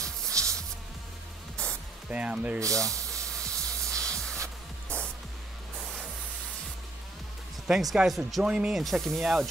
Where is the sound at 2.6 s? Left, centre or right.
Right.